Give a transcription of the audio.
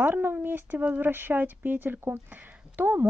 Вместе возвращать петельку, то